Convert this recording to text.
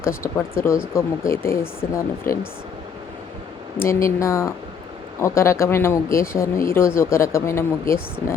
కష్టపడుతూ రోజుకో ముగ్గు అయితే వేస్తున్నాను ఫ్రెండ్స్. నేను నిన్న ఒక రకమైన ముగ్గు వేసాను, ఈరోజు ఒక రకమైన ముగ్గు వేస్తున్నాను.